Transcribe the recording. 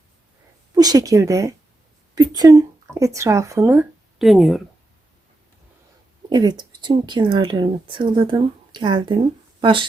Bu şekilde bütün etrafını dönüyorum. Evet, bütün kenarlarımı tığladım, geldim.